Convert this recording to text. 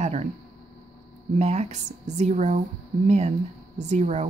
Pattern. Max 0, min 0.